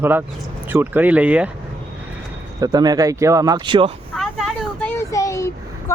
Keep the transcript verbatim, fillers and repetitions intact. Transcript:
થોડાક શૂટ કરી લઈએ. તો તમે કંઈ કહેવા માગશો? આ ઝાડું કયું છે ઈ?